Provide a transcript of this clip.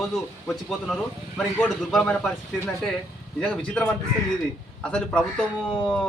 రోజు వచ్చిపోతున్నారు. మరి ఇంకోటి దుర్భరమైన పరిస్థితి ఏంటంటే నిజంగా విచిత్రం అనిపిస్తుంది ఇది. అసలు ప్రభుత్వము.